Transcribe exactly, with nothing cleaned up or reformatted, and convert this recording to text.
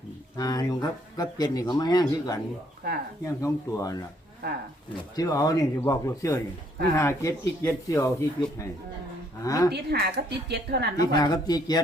หาอยู่ครับกับเจ็ดนี่ก็มาแห้งคือกัน ค่ะ แห้งสองตัวน่ะ ค่ะ ซื้อเอานี่จะบอกตัวเสื้อนี่ที่หาเจ็ดที่เจ็ดซื้อเอาที่จุดให้หา มีติดหาก็ติดเจ็ดเท่านั้นเนาะ ที่หากับที่เจ็ด